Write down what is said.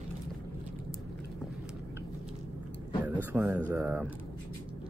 Yeah, this one is.